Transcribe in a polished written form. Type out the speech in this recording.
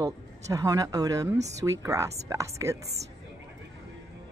Tohono O'odham sweetgrass baskets.